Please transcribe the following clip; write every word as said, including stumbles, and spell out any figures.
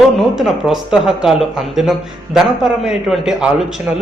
నూతన ప్రోత్సాహకాలు అందునం. ధనపరమైనటువంటి ఆలోచనలు.